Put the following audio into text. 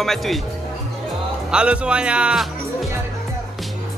Cuy. Halo semuanya.